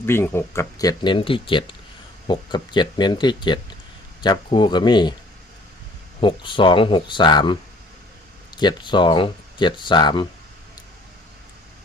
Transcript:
วิ่ง 6 กับ 7 เน้นที่ 7 6 กับ 7 เน้นที่ 7 จับคู่ก็มี 62 63 72 73